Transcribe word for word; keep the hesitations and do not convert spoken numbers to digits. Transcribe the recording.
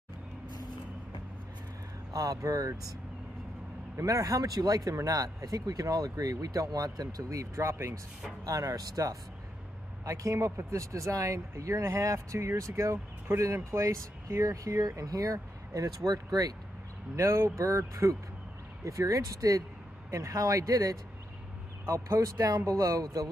Ah, birds. No matter how much you like them or not, I think we can all agree we don't want them to leave droppings on our stuff. I came up with this design a year and a half, two years ago, put it in place here, here, and here, and it's worked great. No bird poop. If you're interested in how I did it, I'll post down below the